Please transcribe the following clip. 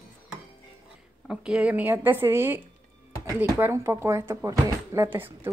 Ok, amigas, decidí licuar un poco esto porque la textura.